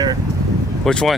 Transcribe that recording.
Which one?